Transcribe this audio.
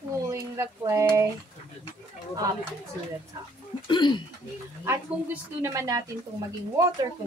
Pulling the clay up to the top. At kung gusto naman natin itong maging water.